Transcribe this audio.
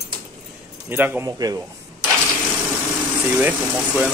Mira cómo quedó. Si ves cómo suena.